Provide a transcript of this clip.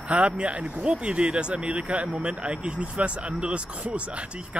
Haben ja eine grobe Idee, dass Amerika im Moment eigentlich nicht was anderes großartig